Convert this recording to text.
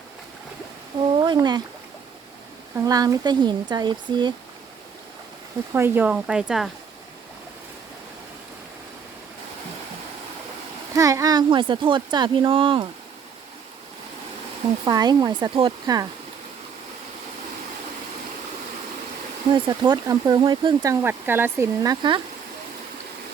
โอ้ยแน่ ข้างล่างมีแต่หินจ้า FC ค่อยๆยองไปจ้า ถ่ายอ่างห้วยสะทดจ้าพี่น้อง มองฝายห้วยสะทดค่ะ ห้วยสะทดอำเภอห้วยผึ้งจังหวัดกาฬสินธุ์นะคะ